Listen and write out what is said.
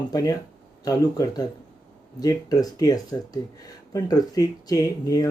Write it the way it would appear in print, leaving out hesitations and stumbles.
कंपन्या चालू करतात, जे ट्रस्टी असतात ते. पण ट्रस्टीचे नियम.